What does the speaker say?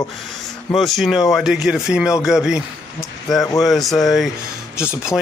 Most of you know I did get a female guppy. That was just a plain.